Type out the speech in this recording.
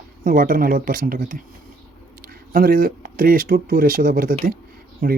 Water 40% ಆಕತಿ. ಅಂದ್ರೆ ಇದು 3:2 ರೇಷೋದಾಗ ಬರ್ತೈತಿ ನೋಡಿ.